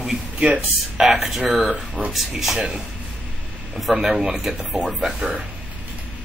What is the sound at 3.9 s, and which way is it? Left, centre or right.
Speech, centre.